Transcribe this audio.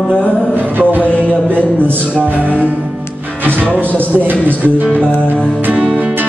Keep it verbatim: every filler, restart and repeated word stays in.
Away up in the sky, there's no such thing as goodbye.